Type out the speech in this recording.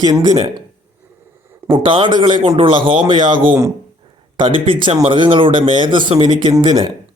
എനിക്കെന്തിന്? മുട്ടാടുകളെ കൊണ്ടുള്ള ഹോമയാഗവും തടിപ്പിച്ച മൃഗങ്ങളുടെ മേധസ്സും എനിക്കെന്തിന്?